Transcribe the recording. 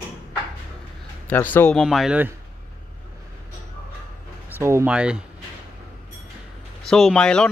จัดโซ่มาใหม่เลย โซ่ใหม่ โซ่ใหม่ล้อ